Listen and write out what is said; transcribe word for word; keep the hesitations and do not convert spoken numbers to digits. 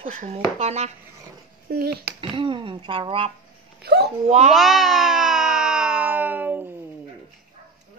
Sumuka na. Mm, sarap. Wow!